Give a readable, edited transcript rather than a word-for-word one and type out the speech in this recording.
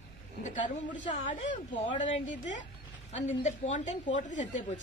இந்த கரும்பு முடிச்ச ஆடு போட வேண்டியது அந்த இந்த போன டைம் போட்டது செத்தே போச்சு.